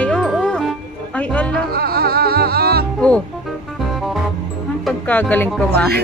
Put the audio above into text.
Ay, oo. Ay, ala. Oh. Ang pagkagaling kumain.